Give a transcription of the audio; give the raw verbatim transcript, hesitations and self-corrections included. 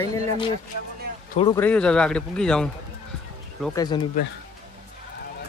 Finally અમે થોડુંક રહ્યું છે, હવે આગળ પૂગી જાઉં લોકેશન ઉપર.